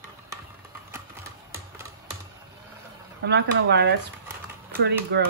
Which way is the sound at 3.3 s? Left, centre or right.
Right.